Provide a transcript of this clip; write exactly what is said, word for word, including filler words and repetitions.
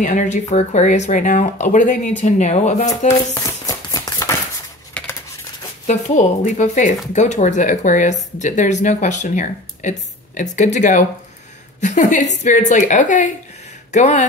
Energy for Aquarius right now. What do they need to know about this? The Fool, leap of faith. Go towards it, Aquarius. There's no question here. It's, it's good to go. Spirit's like, okay, go on.